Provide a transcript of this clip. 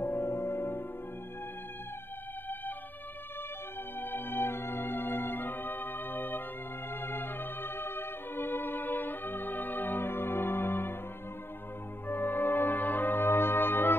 (no speech)